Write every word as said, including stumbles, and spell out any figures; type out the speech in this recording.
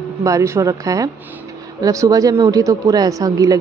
बारिश हो रखा है। मतलब सुबह जब मैं उठी तो पूरा ऐसा गीला।